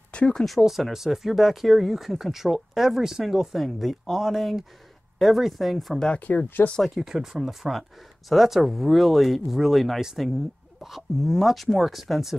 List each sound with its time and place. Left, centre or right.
0.1 s a sound: left
0.5 s speech: centre
6.1 s speech: left
7.0 s speech: centre